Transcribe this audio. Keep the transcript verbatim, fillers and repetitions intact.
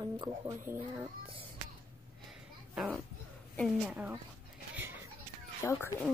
On Google Hangouts. Um, and now, y'all couldn't.